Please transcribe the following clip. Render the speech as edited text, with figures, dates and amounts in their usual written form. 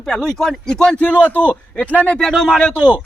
પેલું ઇકોન ઇકોન થયેલું હતું એટલે મેં પેડો માર્યો તો.